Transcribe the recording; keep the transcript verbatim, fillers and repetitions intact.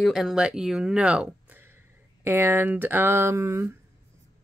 And let you know. And, um,